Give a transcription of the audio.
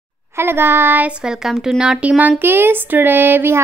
Hello guys, welcome to Naughty Monkeys. Today we have